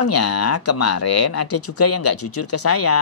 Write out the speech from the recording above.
Kemarin ada juga yang nggak jujur ke saya.